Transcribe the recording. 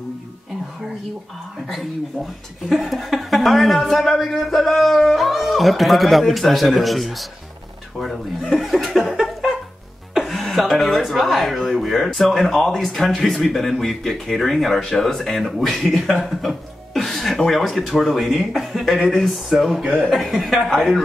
And who you are. And who you want to be. All right, now it's time for my weekly obsession. I have to think about which ones I would choose. Tortellini. I know that's really, really weird. So in all these countries we've been in, we get catering at our shows, and we always get tortellini, and it is so good. I didn't